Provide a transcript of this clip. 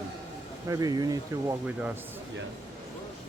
Maybe you need to walk with us. Yeah.